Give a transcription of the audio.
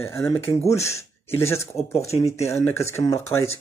أنا ما كنقولش الا جاتك opportunité انك تكمل قرايتك.